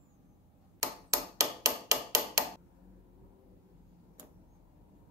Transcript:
(no speech)